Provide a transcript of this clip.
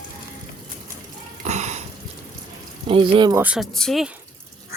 এই যে বসাচ্ছি।